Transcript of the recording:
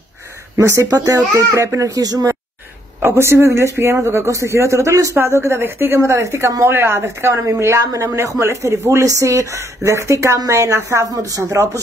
Μας είπατε ότι πρέπει να αρχίζουμε. Όπως είπε, οι δουλειές πηγαίνουν από το κακό στο χειρότερο. Τέλος πάντων, και τα δεχτήκαμε όλα. Δεχτήκαμε να μην μιλάμε, να μην έχουμε ελεύθερη βούληση. Δεχτήκαμε να θάβουμε τους ανθρώπους.